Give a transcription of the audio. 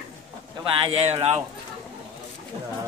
Có 3 giây rồi lâu.